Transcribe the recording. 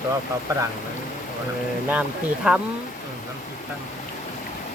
ตัวเขาฝรั่งนั้น น้ำตีถ้ำ น้ำตีถ้ำ.